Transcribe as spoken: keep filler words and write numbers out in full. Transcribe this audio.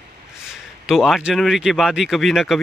तो आठ जनवरी के बाद ही कभी ना कभी।